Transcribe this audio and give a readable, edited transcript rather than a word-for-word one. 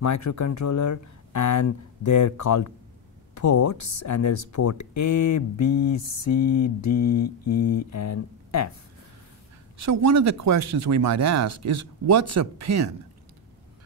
Microcontroller, and they're called ports, and there's port A, B, C, D, E, and F. So one of the questions we might ask is, what's a pin?